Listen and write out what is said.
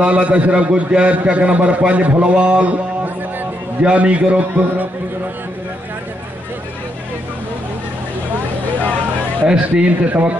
अदालत अशरफ गुज्जर, चक नंबर 5 भलवाल, जानी ग्रुप। इस टीम ते।